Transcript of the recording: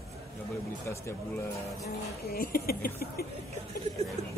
Nggak boleh beli tas tiap bulan. Oke.